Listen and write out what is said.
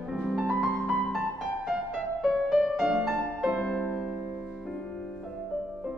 (no speech)